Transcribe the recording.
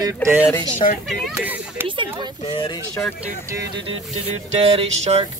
Daddy shark, do do do do, daddy shark, do do do do do do, daddy shark.